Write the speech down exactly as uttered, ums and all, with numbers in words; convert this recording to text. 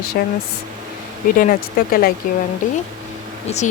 Video నచ్చితే ఒక like ఇవ్వండి. ఈ.